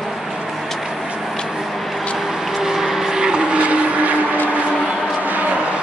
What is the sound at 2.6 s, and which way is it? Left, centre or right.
Vehicle, centre.